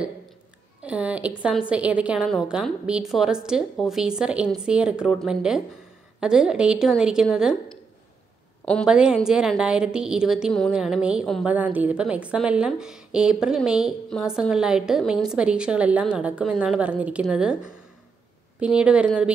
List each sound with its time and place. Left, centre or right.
0.8 s a woman's voice: centre